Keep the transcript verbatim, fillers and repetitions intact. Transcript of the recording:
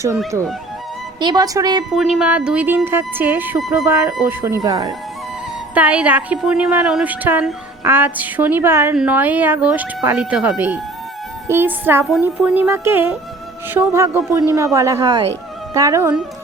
পর্যন্ত। এবছরে পূর্ণিমা দুই দিন থাকছে, শুক্রবার ও শনিবার। তাই রাখি পূর্ণিমার অনুষ্ঠান আজ শনিবার নয়ই আগস্ট পালিত হবে। এই শ্রাবণী পূর্ণিমাকে সৌভাগ্য পূর্ণিমা বলা হয়, কারণ।